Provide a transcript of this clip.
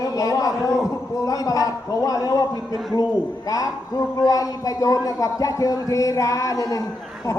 เขาว่าแล้วท่านประหลัดเขาว่าแล้วว่าผิดเป็นครู ครับครูกลัวอีไปโดนกับชาเชิงเทราเนี่ยนะ